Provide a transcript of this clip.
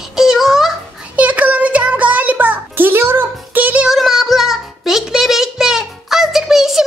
Eyvah, yakalanacağım galiba. Geliyorum, geliyorum abla. Bekle bekle. Azıcık bir işim